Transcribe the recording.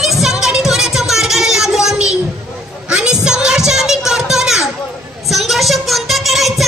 संघटित होण्याच्या मार्गाला लागू आम्ही. आणि संघर्ष आम्ही करतो ना, संघर्ष कोणता करायचा?